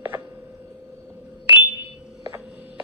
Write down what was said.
(no speech)